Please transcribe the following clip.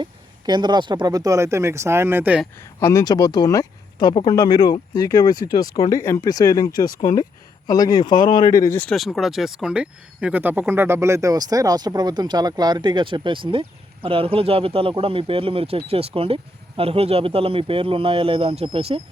కేంద్ర రాష్ట్ర ప్రభుత్వాలు అయితే మీకు సాయాన్ని అయితే అందించబోతూ ఉన్నాయి. తప్పకుండా మీరు ఈకేవైసీ చేసుకోండి, ఎన్పిసిఐ లింక్ చేసుకోండి, అలాగే farmer ID registration కూడా చేసుకోండి. మీకు తప్పకుండా డబ్బులు అయితే వస్తాయి. రాష్ట్ర ప్రభుత్వం చాలా క్లారిటీగా చెప్పేసింది. మరి అర్హుల జాబితాలో కూడా మీ పేర్లు మీరు చెక్ చేసుకోండి, అర్హుల జాబితాలో మీ పేర్లు ఉన్నాయా లేదా అని చెప్పేసి.